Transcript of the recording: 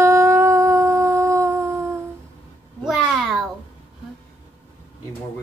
Wow. Need more.